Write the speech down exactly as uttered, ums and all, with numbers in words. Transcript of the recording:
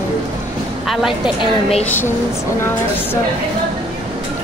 I like the animations and all that stuff.